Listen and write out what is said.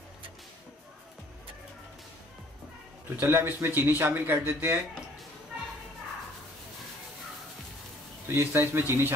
तो चलिए अब इसमें चीनी शामिल कर देते हैं। तो ये इस तरह इसमें चीनी।